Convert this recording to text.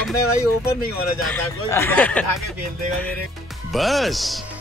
मैं भाई ओपन नहीं होना चाहता, कोई उठा के फेंक देगा मेरे। बस।